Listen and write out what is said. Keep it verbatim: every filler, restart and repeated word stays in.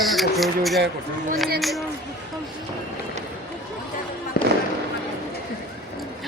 কচু।